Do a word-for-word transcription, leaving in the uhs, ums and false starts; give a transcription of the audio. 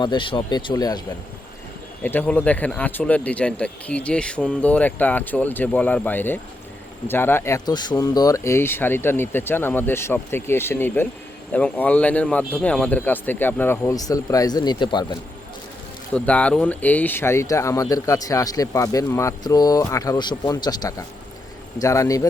আমাদের শপে চলে আসবেন। এটা হলো দেখেন আঁচলের ডিজাইনটা, কি যে সুন্দর একটা আঁচল যে বলার বাইরে। যারা এত সুন্দর এই শাড়িটা নিতে চান আমাদের শপ থেকে এসে নেবেন এবং অনলাইনের মাধ্যমে আমাদের কাছ থেকে আপনারা হোলসেল প্রাইসে নিতে পারবেন। তো দারুণ এই শাড়িটা আমাদের কাছে আসলে পাবেন মাত্র আঠারোশো পঞ্চাশ টাকা। যারা নেবেন।